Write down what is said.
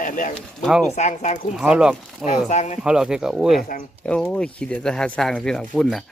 แรก เฮา สร้างคุ้ม เฮาหลอก เออ สร้างนะ เฮาหลอกเทก็โอ้ย สร้าง โอ้ย ขี้เดียดจะหาสร้างนะพี่น้องพุ่นน่ะ